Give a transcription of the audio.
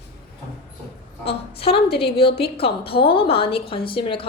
접속사. 사람들이 will become 더 많이 관심을